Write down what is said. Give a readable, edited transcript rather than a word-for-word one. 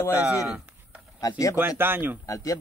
Voy a decir, al tiempo 50 años. Al tiempo.